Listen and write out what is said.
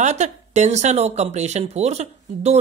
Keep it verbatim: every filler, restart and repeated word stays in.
Tension और compression force दोनों।